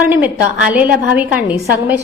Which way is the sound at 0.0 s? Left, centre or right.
Centre.